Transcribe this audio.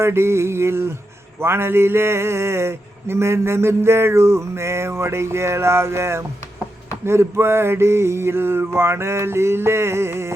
நெருப்படியில் வானலிலே நிமிர்ந்தெழுமே வடைகளாக. நெருப்படியில் வானலிலே.